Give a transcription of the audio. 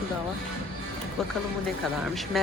Da var. Bakalım bu ne kadarmış.